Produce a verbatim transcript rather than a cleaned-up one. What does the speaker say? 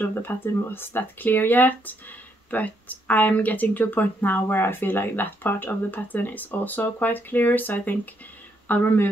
Of the pattern was that clear yet, but I'm getting to a point now where I feel like that part of the pattern is also quite clear, so I think I'll remove.